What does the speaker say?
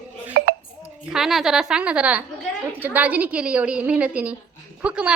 खा ना जरा, सांग ना जरा. तुझ्या दाजीने केली एवढी मेहनतीने. फुक मार.